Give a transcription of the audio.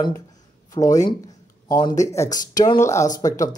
Flowing on the external aspect of